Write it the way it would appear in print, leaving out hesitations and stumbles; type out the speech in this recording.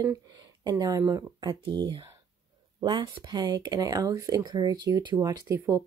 And now I'm at the last peg, and I always encourage you to watch the full